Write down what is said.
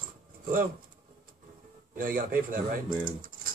Hello? You know you gotta pay for that, right? Man.